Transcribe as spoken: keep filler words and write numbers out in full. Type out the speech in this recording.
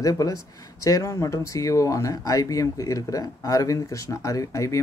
அதே போல் சேர்மன் மற்றும் சிஇஓ ஆன ஐபிஎம்க்கு இருக்கிற அரவிந்த் கிருஷ்ணா, அறி ஐபிஎம்.